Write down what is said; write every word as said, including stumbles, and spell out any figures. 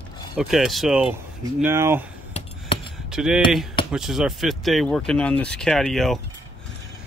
Okay, so now today, which is our fifth day working on this catio,